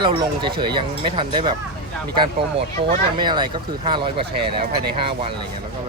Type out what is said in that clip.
เราลงเฉยๆยังไม่ทันได้แบบมีการโปรโมทโพสต์ยังไม่อะไรก็คือ 500 กว่าแชร์แล้วภายใน 5 วันอะไรเงี้ยแล้วก็